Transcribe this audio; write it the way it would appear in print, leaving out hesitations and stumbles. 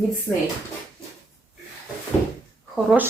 Міцний. Хороший.